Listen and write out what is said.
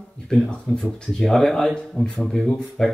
Ich bin 58 Jahre alt und von Beruf.